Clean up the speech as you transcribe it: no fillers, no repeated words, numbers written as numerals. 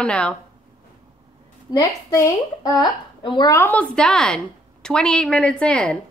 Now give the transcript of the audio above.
Don't know. Next thing up, and we're almost done. 28 minutes in.